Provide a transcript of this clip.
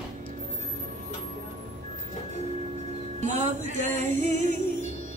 Another day.